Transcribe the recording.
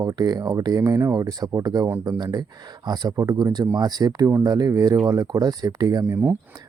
ఒకటి ఏమైనా ఒకటి సపోర్ట్గా ఉంటుందండి. ఆ సపోర్ట్ గురించి మా సేఫ్టీ ఉండాలి, వేరే వాళ్ళకి కూడా సేఫ్టీగా మేము.